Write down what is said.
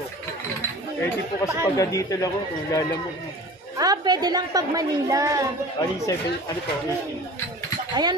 Pwede po kasi pag dito lang ako, kung lalamove. Ah, pwede lang pag Manila. Bali 7, ano po, 80. Ayan.